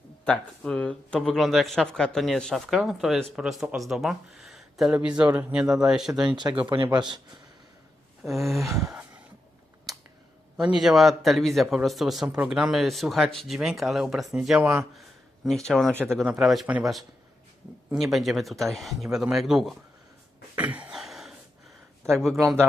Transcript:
Tak, to wygląda jak szafka, to nie jest szafka, to jest po prostu ozdoba. Telewizor nie nadaje się do niczego, ponieważ no nie działa telewizja, po prostu są programy, słychać dźwięk, ale obraz nie działa. Nie chciało nam się tego naprawiać, ponieważ nie będziemy tutaj nie wiadomo jak długo. Tak wygląda.